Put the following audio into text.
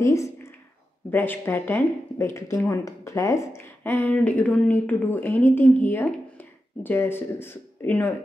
This brush pattern by clicking on the plus, and you don't need to do anything here. Just